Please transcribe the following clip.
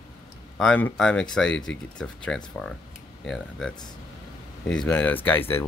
I'm excited to get to transform him. Yeah, he's one of those guys that